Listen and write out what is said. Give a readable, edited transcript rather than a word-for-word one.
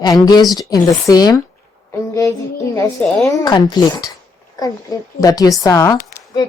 Engaged in the same Engaged in the same conflict conflict that you saw.